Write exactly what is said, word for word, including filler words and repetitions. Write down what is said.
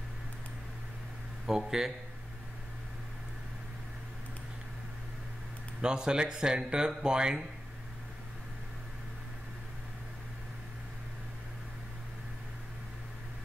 Okay. Now select center point.